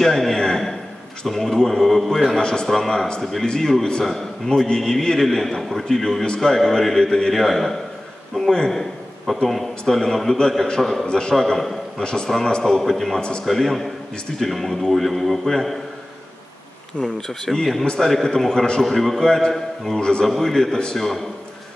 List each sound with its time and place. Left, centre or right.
0.0 s a sound: centre
1.2 s a man's voice: centre
8.4 s a sound: centre
9.5 s a man's voice: centre
11.1 s a man's voice: centre
11.3 s a man's voice: centre
17.0 s a man's voice: centre